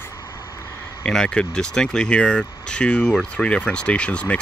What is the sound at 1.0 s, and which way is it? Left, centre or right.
Speech, centre.